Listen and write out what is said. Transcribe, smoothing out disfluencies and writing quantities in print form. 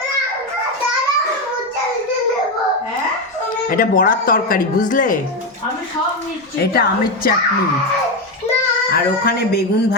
এটা বড়ার তরকারি, বুঝলে? আমি সব নিচ্ছি। এটা আমের চাটনি, আর ওখানে বেগুন।